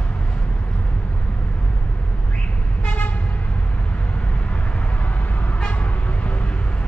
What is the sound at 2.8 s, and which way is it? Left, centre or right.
Vehicle, left.